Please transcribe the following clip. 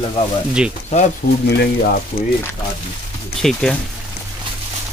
लगा हुआ है जी, सब सूट मिलेंगे आपको एक साथ में। ठीक है।